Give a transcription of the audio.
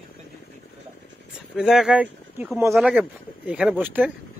এই জায়গায় কি খুব মজা লাগে এখানে বসতে?